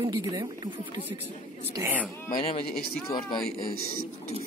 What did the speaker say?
Gig RAM, 256 Damn. Myne met die SD kaart by is.